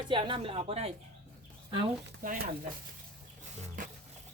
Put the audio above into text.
จะเอาน้ำเราเอาบ่ได้ เอาหลายอันเลย